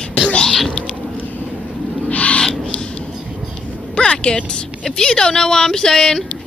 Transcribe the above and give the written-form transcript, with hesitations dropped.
Brackets. If you don't know what I'm saying,